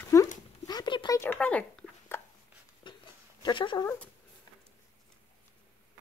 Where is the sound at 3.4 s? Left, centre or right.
Centre.